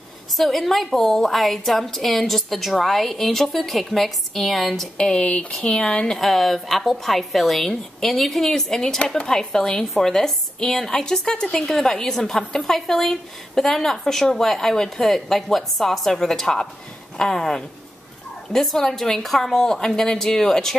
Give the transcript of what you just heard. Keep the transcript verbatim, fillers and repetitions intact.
So in my bowl, I dumped in just the dry angel food cake mix and a can of apple pie filling. And you can use any type of pie filling for this. And I just got to thinking about using pumpkin pie filling, but I'm not for sure what I would put, like what sauce over the top. Um, this one I'm doing caramel. I'm gonna do a cherry.